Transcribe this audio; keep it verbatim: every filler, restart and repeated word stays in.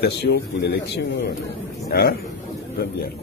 Pour l'élection, hein? Très bien.